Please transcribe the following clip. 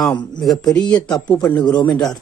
நாம் மிகப்பெரிய தப்பு பண்ணுகிறோம் என்று அர்த்தம்.